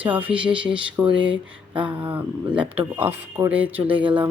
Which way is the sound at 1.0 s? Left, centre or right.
Centre.